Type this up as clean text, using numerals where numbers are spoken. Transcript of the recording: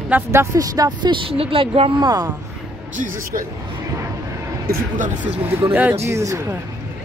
That fish look like grandma. Jesus Christ. If you put that on Facebook, they're gonna get that Yeah, Jesus video. Christ.